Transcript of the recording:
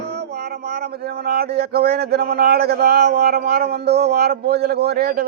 వారం వారం దినమనాడు ఎక్కువైన దినమనాడు కదా. వారం వారం మందు వార పూజలు కోరేటి.